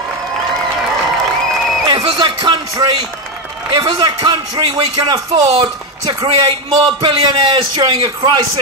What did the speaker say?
If as a country we can afford to create more billionaires during a crisis.